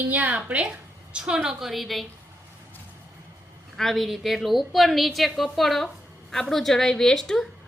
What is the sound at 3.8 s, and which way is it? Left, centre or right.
A woman's voice, centre.